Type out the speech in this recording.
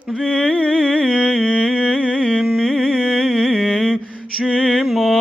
Δήμη.